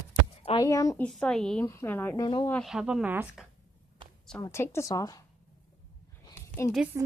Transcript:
I am Isai, and I don't know I have a mask. So I'm gonna take this off. And this is